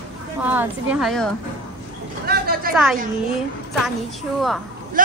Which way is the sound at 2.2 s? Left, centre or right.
Right.